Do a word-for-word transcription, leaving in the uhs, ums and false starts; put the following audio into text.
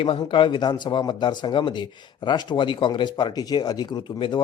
महांकाळ विधानसभा मतदारसंघामध्ये राष्ट्रवादी काँग्रेस पार्टीचे अधिकृत उमेदवार.